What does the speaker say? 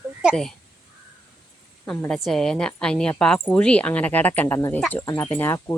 നമ്മുടെ ചേന ഇനി അപ്പോൾ ആ കുഴി അങ്ങനെ കിടക്കണ്ടെന്ന് വെച്ചു. എന്നാൽ പിന്നെ ആ.